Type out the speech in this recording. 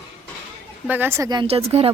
बघा, सगळ्यांच्याच घरा.